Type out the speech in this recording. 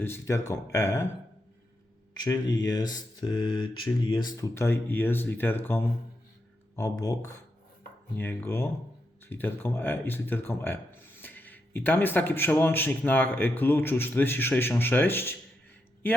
Z literką E, czyli jest tutaj i jest z literką obok niego, z literką E i z literką E. I tam jest taki przełącznik na kluczu 4066. I